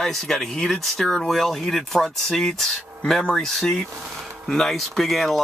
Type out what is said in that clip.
Nice, you got a heated steering wheel, heated front seats, memory seat, nice big analog.